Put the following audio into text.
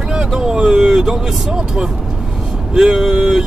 Dans le centre. Et